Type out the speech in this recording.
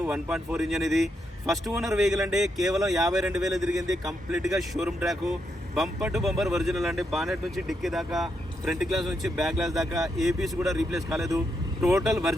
1.4 engine ఇది. First owner vehicle అండి. కేవలం 52,000 తిరిగింది. కంప్లీట్గా showroom track, bumper to bumper original అండి. బానెట్ నుంచి డిక్కీ దాకా, ఫ్రంట్ గ్లాస్ నుంచి బ్యాక్ గ్లాస్ దాకా ఏ పీస్ కూడా రీప్లేస్ కాలేదు. టోటల్.